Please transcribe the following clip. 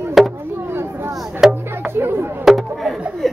Не хочу.